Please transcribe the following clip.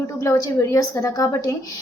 యూట్యూబ్లో వచ్చే వీడియోస్ కదా, కాబట్టి.